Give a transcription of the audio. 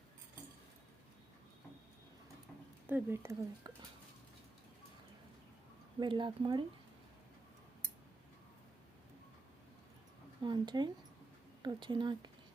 ಮತ್ತು ಬೀಡ್ ತಗೋಬೇಕು. Bead lock ಮಾಡಿ 1 ಚೈನ್ 2 ಚೈನ್ ಹಾಕಿ.